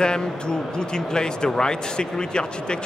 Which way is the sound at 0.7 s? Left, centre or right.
Centre.